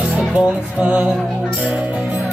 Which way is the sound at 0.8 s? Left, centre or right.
Right.